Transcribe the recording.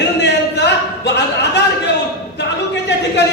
निर्णयांचा आधार घेऊन तालुक्याच्या ठिकाणी.